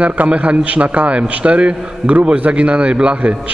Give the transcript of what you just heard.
Zaginarka mechaniczna KM4, grubość zaginanej blachy.